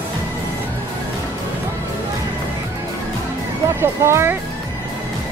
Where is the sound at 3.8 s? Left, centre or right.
Right.